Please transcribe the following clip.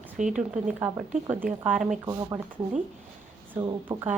Sweet ఉంటుంది కాబట్టి కొద్దిగా కారం ఎక్కువగా పడుతుంది. సో ఉప్పు కారం.